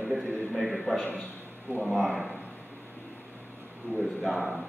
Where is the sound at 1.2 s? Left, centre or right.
Left.